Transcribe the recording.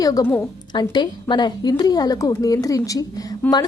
యోగము అంటే మన ఇంద్రియాలకు నియంత్రించి.